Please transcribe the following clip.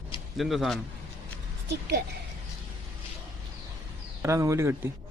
ഇതെന്തോ സാധനം? സ്റ്റിക്ക്. വേറെ നൂല് കെട്ടി.